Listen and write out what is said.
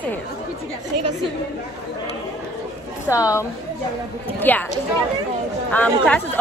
So, yeah. Class is